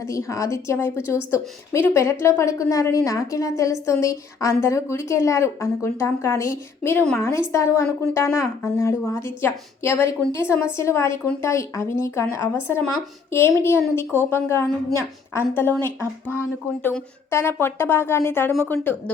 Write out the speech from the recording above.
ఆదిత్య వైపు చూస్తూ. మీరు పెరట్లో పడుకున్నారని నాకెలా తెలుస్తుంది? అందరూ గుడికెళ్లారు అనుకుంటాం కానీ మీరు మానేస్తారు అనుకుంటానా అన్నాడు ఆదిత్య. ఎవరికుంటే సమస్యలు వారికి ఉంటాయి, అవి నీకు అవసరమా ఏమిటి అన్నది కోపంగా అనుజ్ఞ. అంతలోనే అబ్బా అనుకుంటూ తన పొట్ట భాగాన్ని తడుముకుంటూ.